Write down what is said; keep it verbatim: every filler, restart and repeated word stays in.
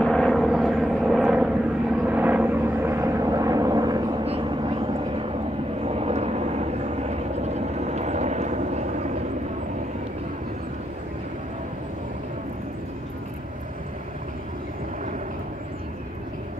(no speech)